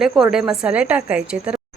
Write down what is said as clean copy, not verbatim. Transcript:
कोरडे मसाले टाकायचे. तर.